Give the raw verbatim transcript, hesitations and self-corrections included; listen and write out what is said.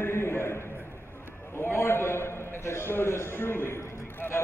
Anyway. Well, Martha has showed us truly how